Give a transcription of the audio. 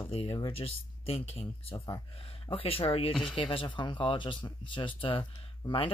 We're just thinking so far. Okay, sure. You just gave us a phone call just to remind.